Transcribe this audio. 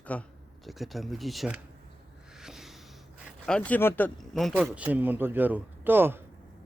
Takie tam widzicie. A gdzie mam do odbioru? To.